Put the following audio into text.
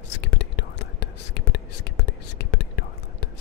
Skibidi toilet, skibidi, skibidi, skibidi toilet.